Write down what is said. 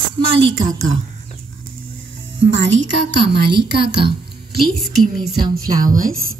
Mali Kaka. Mali Kaka, Mali Kaka, please give me some flowers.